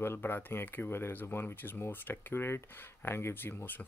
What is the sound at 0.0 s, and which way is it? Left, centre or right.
Speech, left.